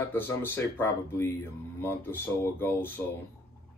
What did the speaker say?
I'm gonna say probably a month or so ago. So.